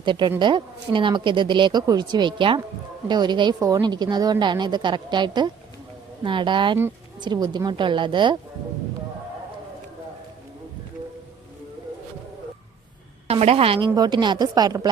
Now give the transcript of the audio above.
എടുത്തിട്ടുണ്ട്. ഇനി നമുക്കിത് ഇതിലേക്ക് കുഴിച്ച് വെക്കാം. എന്റെ ഒരു കൈ ഫോൺ ഇരിക്കുന്നത് കൊണ്ടാണ് ഇത് കറക്റ്റായിട്ട് നടാൻ ഇച്ചിരി ബുദ്ധിമുട്ടുള്ളത്. നമ്മുടെ ഹാങ്ങിങ് ബോട്ടിനകത്ത് സ്പൈഡർ